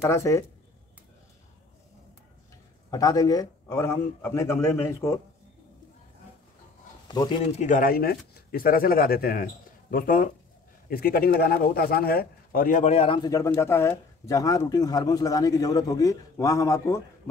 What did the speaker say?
तरह से हटा देंगे और हम अपने गमले में इसको 2-3 इंच की गहराई में इस तरह से लगा देते हैं। दोस्तों, इसकी कटिंग लगाना बहुत आसान है और यह बड़े आराम से जड़ बन जाता है। जहां रूटिंग हार्मोन्स लगाने की ज़रूरत होगी वहां हम आपको।